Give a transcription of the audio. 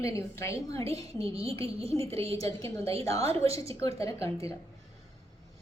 ನೀವು ಟ್ರೈ ಮಾಡಿ, ನೀವು ಈಗ ಏನಿದ್ರೆ ಏಜ್ ಅದಕ್ಕಿಂತ ಒಂದು 5-6 ವರ್ಷ ಚಿಕ್ಕವ್ರ ಥರ ಕಾಣ್ತೀರ.